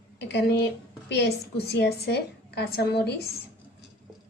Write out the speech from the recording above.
এখানে পেঁয়াজ কুচি আছে, কাঁচামরিচ।